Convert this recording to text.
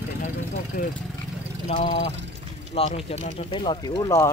Để nó rung có cơ nó lò rồi cho nó cho bé lò tiểu lò.